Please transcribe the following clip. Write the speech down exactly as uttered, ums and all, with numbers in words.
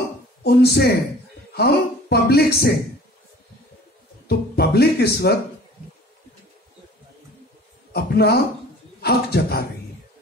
उनसे, हम पब्लिक से। तो पब्लिक इस वक्त अपना हक जता रही है।